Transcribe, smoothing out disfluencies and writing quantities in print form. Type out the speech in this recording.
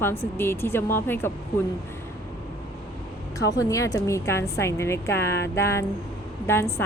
ความรู้สึกดีที่จะมอบให้กับคุณ เขาคนนี้อาจจะมีการใส่นาฬิกาด้าน